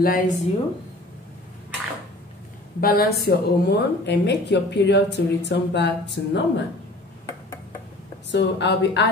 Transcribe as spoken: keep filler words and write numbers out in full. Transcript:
You, balance your hormone and make your period to return back to normal. So I'll be adding.